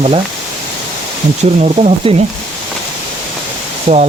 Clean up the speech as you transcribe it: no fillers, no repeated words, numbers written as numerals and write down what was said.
ಅಲ್ಲ, ಒಂಚೂರು ನೋಡ್ಕೊಂಡು ಹೋಗ್ತೀನಿ. ಸೊ.